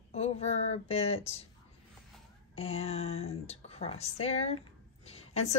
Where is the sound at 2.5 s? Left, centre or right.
Left.